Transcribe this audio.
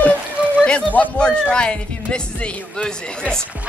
He has one more try, and if he misses it, he loses.